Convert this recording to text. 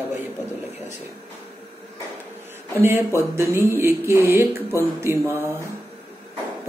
મીરાબાઈએ પદો લખ્યા છે. અને પદની એકે એક પંક્તિમાં.